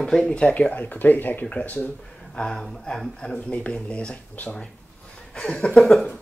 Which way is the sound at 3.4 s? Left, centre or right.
Left.